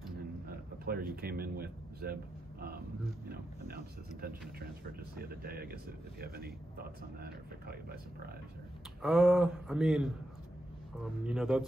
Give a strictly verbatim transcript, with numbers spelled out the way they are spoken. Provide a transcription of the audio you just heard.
And then uh, a player you came in with, Zeb, um, Mm-hmm. you know, announced his intention to transfer just the other day. I guess if, if you have any thoughts on that, or if it caught you by surprise, or. Uh, I mean, um, you know, that's.